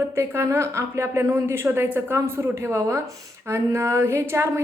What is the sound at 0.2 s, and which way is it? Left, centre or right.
A woman's voice, right.